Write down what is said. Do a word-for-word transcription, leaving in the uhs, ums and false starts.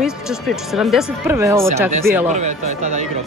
Ispričaš priču, sedamdeset prve je ovo čak bilo. sedamdeset prve. To je tada igrao.